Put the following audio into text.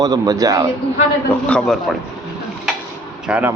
તો મજા આવે, તો ખબર પડે. છાના.